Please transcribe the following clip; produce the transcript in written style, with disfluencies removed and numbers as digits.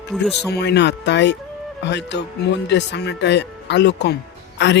পুজোর সময় না, তাই হয়তো মন্দিরের সামনেটায় আলো কম। আর।